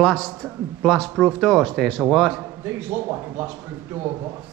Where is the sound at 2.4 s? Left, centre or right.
Right.